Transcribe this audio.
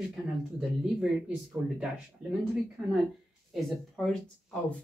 Canal to the liver is called dash. Alimentary canal is a part of